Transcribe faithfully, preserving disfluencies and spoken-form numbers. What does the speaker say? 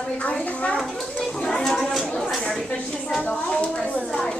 Because she said the whole side.